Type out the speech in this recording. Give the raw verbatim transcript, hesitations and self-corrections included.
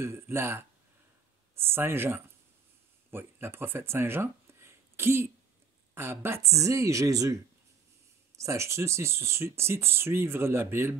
La Saint Jean, oui, la prophète Saint Jean, qui a baptisé Jésus. Saches-tu, si, si tu suivres la Bible,